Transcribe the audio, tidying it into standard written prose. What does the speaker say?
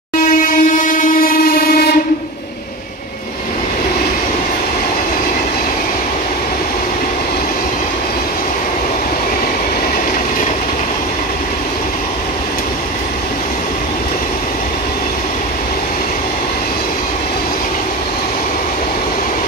(no speech)